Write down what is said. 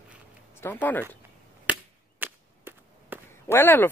Stomp on it. Well, hello.